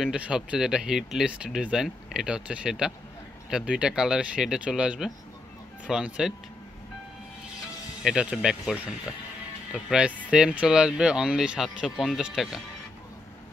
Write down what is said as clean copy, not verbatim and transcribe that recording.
প্রিন্টের সবচেয়ে যেটা hit list design, এটা হচ্ছে সেটা। এটা দুইটা কালারের শেডে চলে আসবে, ফ্রন্ট সাইড, এটা হচ্ছে ব্যাক পোর্শনটা। তো প্রাইস সেম চলে আসবে, অনলি 750 টাকা।